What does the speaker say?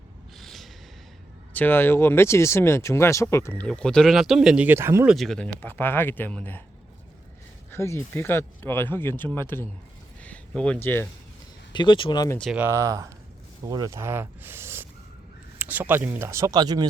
제가 요거 며칠 있으면 중간에 섞을 겁니다. 요거 그대로 놔두면 이게 다 물러지거든요. 빡빡하기 때문에. 흙이 비가 와가 흙이 엄청 많이 들어있네. 요거 이제 비 그치고 나면 제가 요거를 다 솎아줍니다. 솎아주면서.